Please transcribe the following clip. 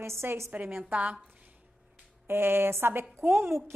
Conhecer, experimentar, saber como que